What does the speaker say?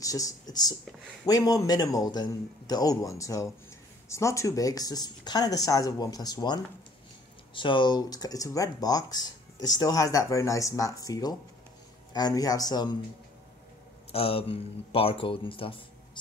It's way more minimal than the old one, so it's not too big. It's just kind of the size of OnePlus One. So it's a red box. It still has that very nice matte feel, and we have some barcode and stuff.